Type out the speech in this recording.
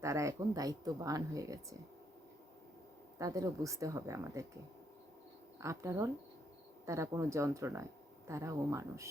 তারা এখন দায়িত্ববান হয়ে গেছে। তাদেরও বুঝতে হবে আমাদেরকে। আফটার অল তারা কোনো যন্ত্র নয়, তারাও মানুষ।